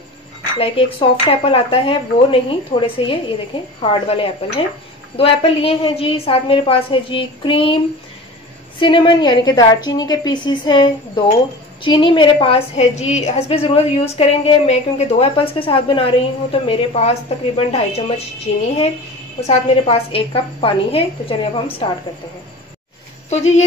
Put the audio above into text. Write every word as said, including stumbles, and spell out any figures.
Like एक soft Apple आता है वो नहीं, थोड़े से ये ये देखें हार्ड वाले एप्पल हैं। दो एप्पल लिए हैं जी। साथ मेरे पास है जी क्रीम, सिनेमन यानी कि दालचीनी के पीसीस हैं दो। चीनी मेरे पास है जी, हस्बे ज़रूरत यूज़ करेंगे। मैं क्योंकि दो एप्पल्स के साथ बना रही हूँ तो मेरे पास तकरीबन ढाई चम्मच चीनी है और साथ मेरे पास एक कप पानी है। तो चलिए अब हम स्टार्ट करते हैं। तो जी ये।